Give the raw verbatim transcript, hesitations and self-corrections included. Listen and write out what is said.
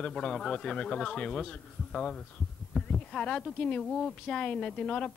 Δεν μπορώ να πω ότι είμαι καλός κυνηγός. Κατάλαβες. Η χαρά του κυνηγού ποια είναι την ώρα